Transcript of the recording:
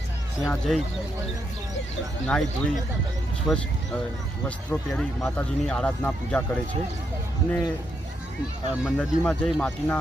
ત્યાં જઈ નાહી ધોઈ, સ્વચ્છ વસ્ત્રો પહેરી માતાજીની આરાધના પૂજા કરે છે અને નદીમાં જઈ માટીના.